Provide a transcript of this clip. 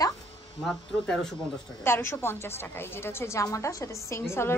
মাত্র 1350 টাকা। 1350 টাকা। এই যেটা হচ্ছে জামাটা, সাথে সেম সালোয়ার।